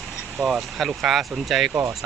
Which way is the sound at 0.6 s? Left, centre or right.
Centre.